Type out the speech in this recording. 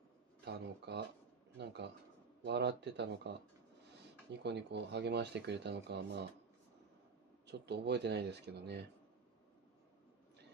たのか、なんか笑ってたのか、ニコニコ励ましてくれたのか、まあちょっと覚えてないですけどね。